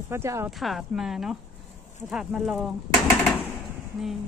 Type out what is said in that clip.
ก็จะเอาถาดมาเนาะ เอาถาดมาลอง นี่